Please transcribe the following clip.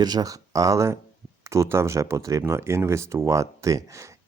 Біржах, але тут вже потрібно інвестувати.